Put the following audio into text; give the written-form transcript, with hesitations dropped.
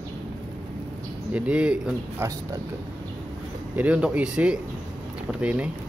Jadi astaga. Jadi untuk isi seperti ini.